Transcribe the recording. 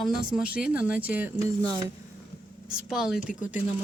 А в нас машина, наче, не знаю, спали ті коти на.